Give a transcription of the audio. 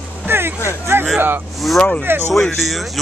You ready? We rolling. You know what it is.